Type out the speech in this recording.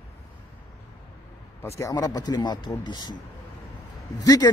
Parce que Amara Bathily m'a trop déçu. Vu que.